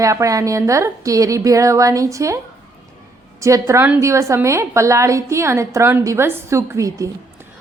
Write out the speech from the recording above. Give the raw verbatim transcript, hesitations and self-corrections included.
આપણે આની અંદર કેરી ભેળવવાની છે, જે ત્રણ દિવસ અમે પલાળી હતી અને ત્રણ દિવસ સૂકવી હતી.